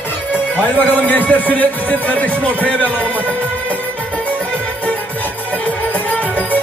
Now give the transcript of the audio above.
Haydi bakalım gençler, şöyle İzzet kardeşimi ortaya bir alalım bak.